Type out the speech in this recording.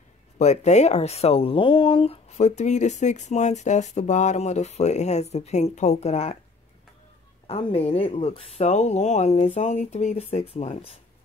But they are so long for 3 to 6 months. That's the bottom of the foot. It has the pink polka dot. I mean, it looks so long. It's only 3 to 6 months.